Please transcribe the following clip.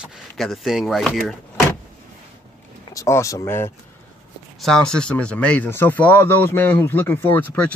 Got the thing right here. It's awesome, man. Sound system is amazing. So for all those, man, who's looking forward to purchase